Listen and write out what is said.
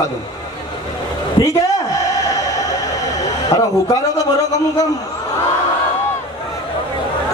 दूं। ठीक है? अरे हुकारो तो भरो कम कम।